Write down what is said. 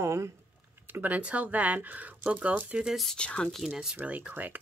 But until then, we'll go through this chunkiness really quick.